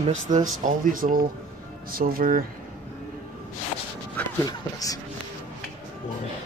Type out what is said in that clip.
Miss this, all these little silver.